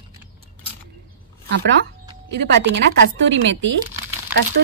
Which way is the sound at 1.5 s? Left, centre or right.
Right.